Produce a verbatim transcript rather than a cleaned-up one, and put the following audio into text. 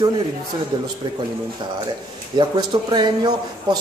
E riduzione dello spreco alimentare. E a questo premio possono